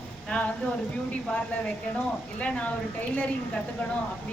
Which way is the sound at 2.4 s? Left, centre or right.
Centre.